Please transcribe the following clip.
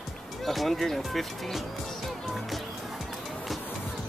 150.